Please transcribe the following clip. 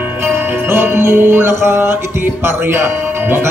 No agmula ka iti paria,